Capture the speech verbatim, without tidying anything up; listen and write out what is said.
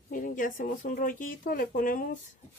Miren, ya hacemos un rollito, le ponemos.